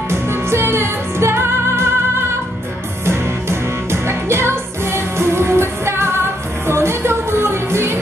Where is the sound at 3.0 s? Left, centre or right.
Right.